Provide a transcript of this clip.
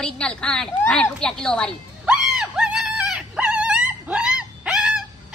Original ખાંડ 60 રૂપિયા kilo વાળી.